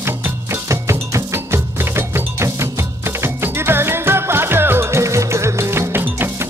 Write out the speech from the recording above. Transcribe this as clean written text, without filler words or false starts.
Ibẹ̀ ni gbé pàdé òní tèmi.